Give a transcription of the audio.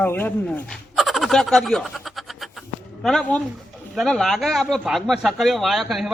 એમ ને. શું સકરિયો? તને આમ તને લાગે આપણો ભાગમાં સકરિયો વાયો કે નહીં?